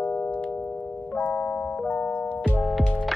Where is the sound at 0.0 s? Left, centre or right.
Left.